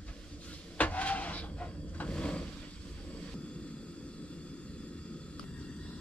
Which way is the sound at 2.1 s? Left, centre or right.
Left.